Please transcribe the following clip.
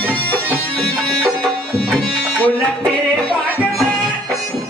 बोला तेरे बाग में।